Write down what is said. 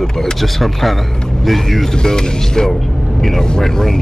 But just some kind of, they use the building still, you know, rent rooms.